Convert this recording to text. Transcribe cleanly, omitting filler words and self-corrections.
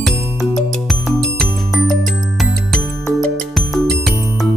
(no speech)